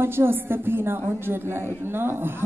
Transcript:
Just step in 100 live, no.